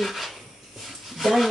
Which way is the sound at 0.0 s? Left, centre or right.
Centre.